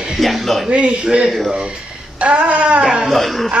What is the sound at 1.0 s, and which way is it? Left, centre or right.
A man's voice, centre.